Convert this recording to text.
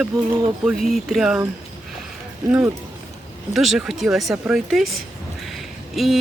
Було повітря. Ну, дуже хотілося пройтись. І